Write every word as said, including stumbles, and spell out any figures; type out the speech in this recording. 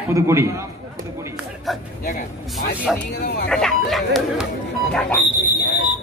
Puthukkudi.